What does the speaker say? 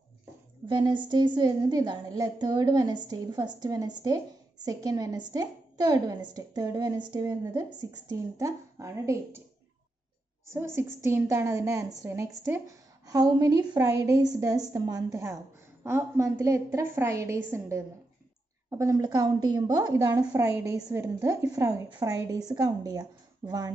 വെനസ്ഡേയ്സ് വരുന്നത് ഇതാണ് അല്ലേ? തേർഡ് വെനസ്ഡേ, ഇത് first Wednesday, second Wednesday, third Wednesday. Third Wednesday വരുന്നത് 16th ആണ് date. So 16th ആണ് അതിന്റെ answer. Next, how many Fridays does the month have? ആ മന്തിൽ എത്ര ഫ്രൈഡേയ്സ് ഉണ്ട് എന്ന്. അപ്പോൾ നമ്മൾ കൗണ്ട് ചെയ്യുമ്പോൾ ഇതാണ് ഫ്രൈഡേയ്സ് വരുന്നത്. ഈ ഫ്രൈഡേയ്സ് കൗണ്ട് ചെയ്യുക. 1.